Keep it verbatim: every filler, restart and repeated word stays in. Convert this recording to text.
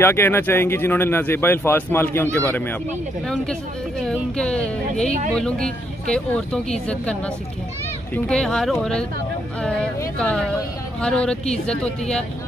क्या कहना चाहेंगी जिन्होंने नाज़ेबा अल्फाज इस्तेमाल किया उनके बारे में आप? मैं उनके उनके यही बोलूँगी कि औरतों की इज़्ज़त करना सीखें, क्योंकि हर औरत का हर औरत की इज़्ज़त होती है।